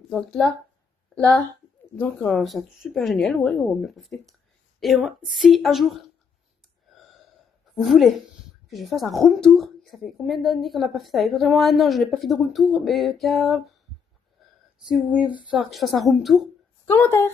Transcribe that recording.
Donc là, donc c'est super génial, ouais, on va bien profiter. Et si un jour vous voulez que je fasse un room tour, ça fait combien d'années qu'on n'a pas fait ça? Ça fait vraiment un an, je n'ai pas fait de room tour, mais car si vous voulez faire que je fasse un room tour, commentaire.